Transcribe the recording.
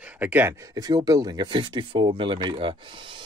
Again, if you're building a 54mm